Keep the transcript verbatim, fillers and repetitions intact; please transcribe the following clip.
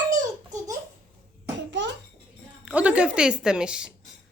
Ne istedin? Köpe. O da köfte istemiş.